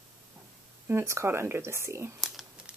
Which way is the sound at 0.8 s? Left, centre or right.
Right.